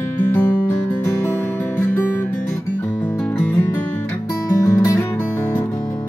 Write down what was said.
(no speech)